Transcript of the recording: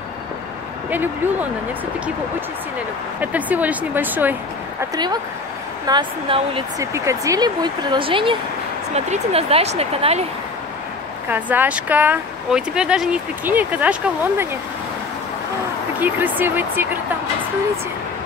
Я люблю Лондон, я все-таки его очень сильно люблю. Это всего лишь небольшой отрывок. Нас на улице Пикадилли будет продолжение. Смотрите нас дальше на канале Казашка. Ой, теперь даже не в Пекине, Казашка в Лондоне. Какие красивые тигры там, посмотрите.